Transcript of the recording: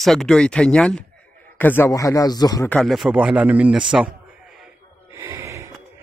ሰግዶ ይተኛል። ከዛ በኋላ ዙህር ካለፈ በኋላ ነው የሚነሳው።